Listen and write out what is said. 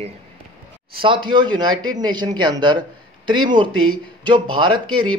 साथियों, United nation के अंदर त्रिमूर्ति जो भारत के।